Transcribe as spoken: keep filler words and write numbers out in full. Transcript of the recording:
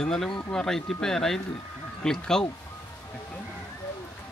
എന്നാലും വെറൈറ്റി പേരായിട്ട് ക്ലിക്കാവും.